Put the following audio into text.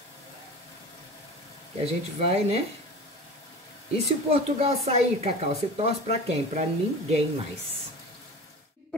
Que a gente vai, né? E se o Portugal sair, Cacau, você torce pra quem? Pra ninguém mais.